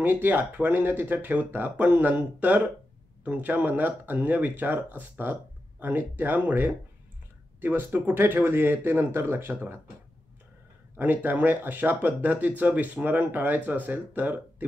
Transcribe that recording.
तुम्ही ती आठवणीने तिथे ठेवता, पण नंतर तुमच्या मनात अन्य विचार असतात आणि त्यामुळे ती वस्तू कुठे ठेवली आहे ते नंतर लक्षात राहत नाही. आणि त्यामुळे अशा पद्धतीचं विस्मरण टाळायचं असेल तर ती